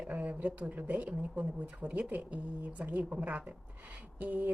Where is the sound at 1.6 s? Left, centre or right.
Right.